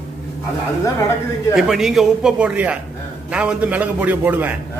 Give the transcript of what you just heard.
அதுதான் நடக்குதுங்க. இப்ப நீங்க உப்பை போடுறியா, நான் வந்து மிளகு பொடியை போடுவேன்.